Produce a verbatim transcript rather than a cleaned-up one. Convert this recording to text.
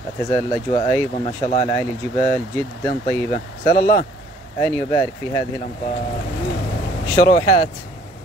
لا تزال الأجواء أيضا ما شاء الله على عالي الجبال جدا طيبة، سأل الله أن يبارك في هذه الأمطار. شروحات.